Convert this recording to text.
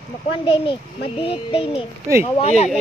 Makuan day ni, madelete day ni. Mawala Uy, ay, ay,